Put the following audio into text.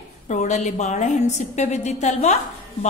ರೋಡಲ್ಲಿ ಬಾಳೆಹಣ್ಣು ಸಿಪ್ಪೆ ಬಿದ್ದಿತ್ತಲ್ವಾ?